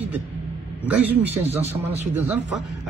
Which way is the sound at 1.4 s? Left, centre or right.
Centre.